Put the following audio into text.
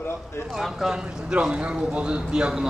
Han kan dronninga gå både diagonalt.